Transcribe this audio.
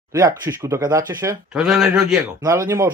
To jak, Krzyśku, dogadacie się? To zależy od jego. No ale nie może.